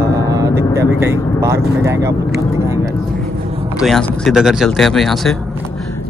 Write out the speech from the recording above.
देखते हैं अभी कहीं बाहर घूमने जाएंगे, आप लोग मस्त दिखाएंगे। तो यहाँ से सीधा घर चलते हैं यहाँ से।